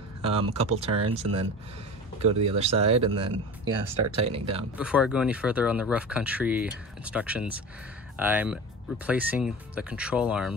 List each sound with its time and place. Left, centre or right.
0.2 s speech: centre
4.7 s speech: centre